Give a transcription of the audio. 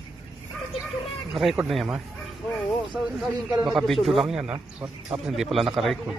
Naka-record na yan, ma? Oo, sa Baka video lang yan, ha? Tapos hindi pala naka-record.